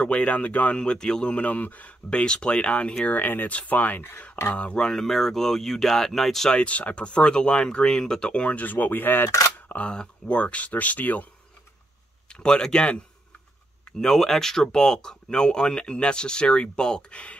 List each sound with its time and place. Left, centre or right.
0.0 s speech: left
3.2 s speech: left
4.6 s speech: left
4.8 s speech: centre
6.5 s speech: left
9.8 s speech: left
12.3 s speech: centre
13.9 s speech: centre; by 17.4 s left